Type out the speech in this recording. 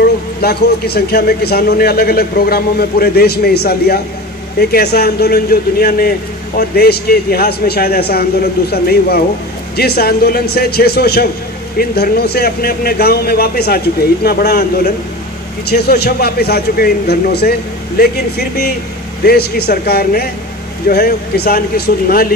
लाखों की संख्या में किसानों ने अलग अलग प्रोग्रामों में पूरे देश में हिस्सा लिया। एक ऐसा आंदोलन जो दुनिया ने और देश के इतिहास में शायद ऐसा आंदोलन दूसरा नहीं हुआ हो, जिस आंदोलन से 600 शव इन धरनों से अपने अपने गांवों में वापस आ चुके हैं। इतना बड़ा आंदोलन कि 600 शव वापस आ चुके हैं इन धरनों से, लेकिन फिर भी देश की सरकार ने जो है किसान की सुध ना ली।